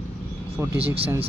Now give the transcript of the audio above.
46 answer.